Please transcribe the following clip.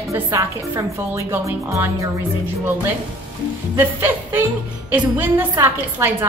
The socket from fully going on your residual limb. The fifth thing is when the socket slides